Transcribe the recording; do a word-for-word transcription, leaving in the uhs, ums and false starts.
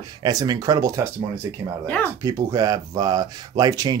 And some incredible testimonies that came out of that. Yeah. People who have uh, life-changing.